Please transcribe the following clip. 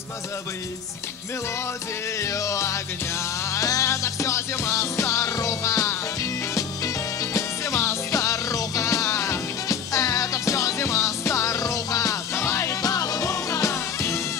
Позабыть мелодию огня. Это все зима, старуха. Зима, старуха. Это все зима, старуха. Давай, Павлуха.